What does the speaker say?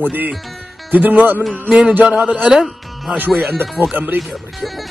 إيه. تدري من وين جاني هذا الألم؟ ها شوي عندك فوق أمريكا، أمريكا.